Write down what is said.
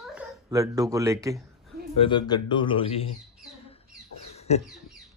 लड्डू को लेके। इधर गड्डू लो जी।